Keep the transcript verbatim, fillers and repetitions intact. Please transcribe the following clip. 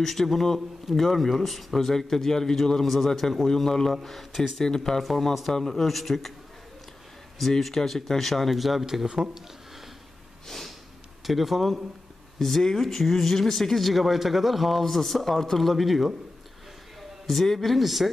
Üçte bunu görmüyoruz. Özellikle diğer videolarımızda zaten oyunlarla testlerini, performanslarını ölçtük. Z üç gerçekten şahane, güzel bir telefon. Telefonun Z üç yüz yirmi sekiz gigabayta kadar hafızası artırılabiliyor. Z birin ise